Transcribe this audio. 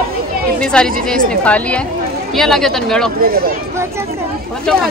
इतनी सारी चीजें इसने खा ली है। किया लगे तन मेलो?